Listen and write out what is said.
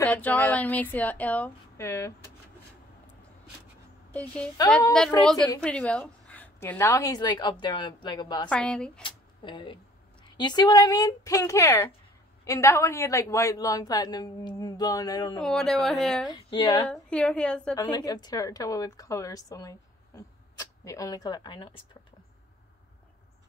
That jawline makes it an elf. Yeah. Okay. Oh, that rolled it pretty well. Yeah, now he's like up there on like a boss. Finally. Yeah. You see what I mean? Pink hair. In that one, he had like white, long, platinum, blonde. I don't know. Whatever hair. Yeah. Here he has the pink. I'm like, I'm terrible with colors, so I'm like, the only color I know is purple.